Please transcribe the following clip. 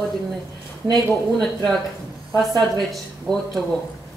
Godine, nego unatrag, pa sad već gotovo.